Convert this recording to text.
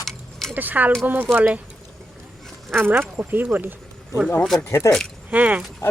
এটা শালগমও বলে, আমরা কপি বলি। আমাদের খেতে? হ্যাঁ।